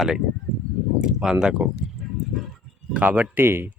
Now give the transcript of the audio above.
100కు. కాబట్టి.